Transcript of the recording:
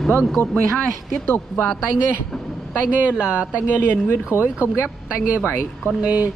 Vâng, cột 12 tiếp tục và tay nghê. Tay nghê là tay nghê liền nguyên khối không ghép, tay nghê vảy, con nghê.